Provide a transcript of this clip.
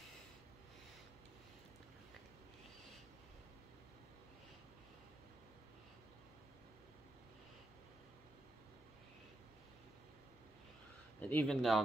And even though